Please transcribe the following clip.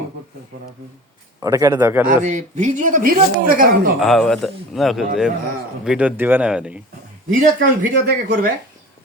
ওটা কেটে দাও, কেটে দাও। আরে ভিডিও তো, ভিডিও তো উড়ে কেন? হ্যাঁ, না, ভিডিও দিবে না মানে। ভিডিও কেমন, ভিডিও দেখে করবে।